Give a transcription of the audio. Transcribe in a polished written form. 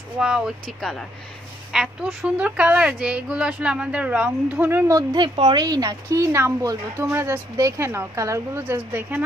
Wow, একটি colour, এত সুন্দর কালার যে এগুলো আসলে আমাদের রংধনুর মধ্যে পড়েই না। কি নাম বলবো, তোমরা জাস্ট দেখে নাও কালারগুলো, জাস্ট দেখে নাও।